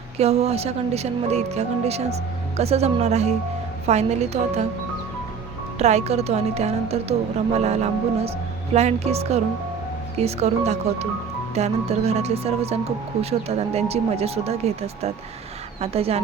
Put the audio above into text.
की अहो, अशा कंडिशनमध्ये इतक्या कंडिशन्स कसं जमणार आहे? फायनली तो आता ट्राय करतो आणि त्यानंतर तो रमाला लांबूनच फ्लाइंग किस करून दाखवतो. त्यानंतर घरातले सर्वजण खूप खुश होतात आणि त्यांची मजासुद्धा घेत असतात. आता.